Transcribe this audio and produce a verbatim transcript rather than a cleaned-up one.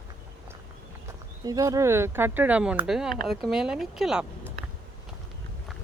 இது ஒரு கட்டிடம் உண்டு, அதுக்கு மேலே நிற்கலாம்.